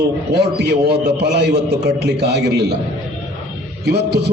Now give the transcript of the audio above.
ಕೋರ್ಟ್ಗೆ ಹೋದ ಫಲ ಇವತ್ತು ಕಟ್ಟಲಿಕ್ಕೆ ಆಗಿರಲಿಲ್ಲ. ಇವತ್ತು.